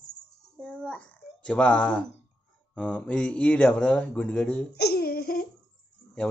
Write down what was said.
Shiva. ఈడెవరో గుండుగాడు?